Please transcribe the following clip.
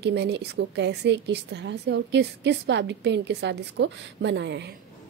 कि मैंने इसको कैसे, किस तरह से और किस किस फैब्रिक पेंट के साथ इसको बनाया है।